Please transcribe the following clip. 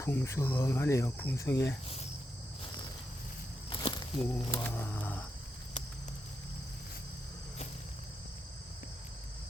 풍성하네요. 풍성해. 우와.